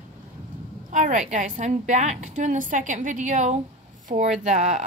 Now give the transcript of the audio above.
Alright guys, I'm back doing the second video for the